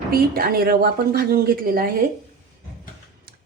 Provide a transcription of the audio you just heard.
पीठ आणि रवा पण भाजून घेतलेला आहे.